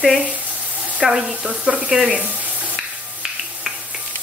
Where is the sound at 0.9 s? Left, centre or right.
Right.